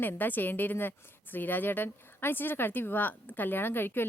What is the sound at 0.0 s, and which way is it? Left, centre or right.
A woman's voice, left.